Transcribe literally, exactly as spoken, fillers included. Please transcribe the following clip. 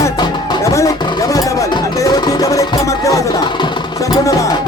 Double एक, double double आणि त्याच्यावरती डबल एक मागच्या बाजूला संपूर्ण बार.